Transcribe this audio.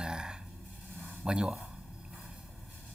Là bao nhiêu ạ?